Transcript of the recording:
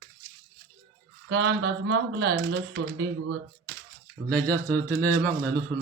कांदाच मागलाय, लसूण ढीगभर. लय जास्त ते लय मागला लसूण.